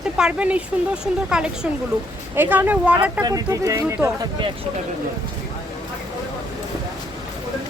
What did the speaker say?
পারবেন এই সুন্দর সুন্দর কালেকশনগুলো। এই কারণে অর্ডারটা করতে হবে দ্রুত। থাকবে 100 টাকা গজ।